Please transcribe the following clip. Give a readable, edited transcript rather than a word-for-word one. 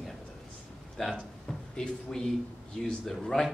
Evidence that if we use the right